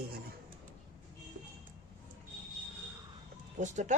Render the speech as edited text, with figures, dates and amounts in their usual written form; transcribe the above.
গেল পোস্তটা।